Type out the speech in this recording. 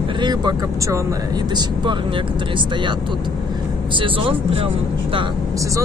Рыба копченая. И до сих пор некоторые стоят тут. В сезон прям, да, в сезон.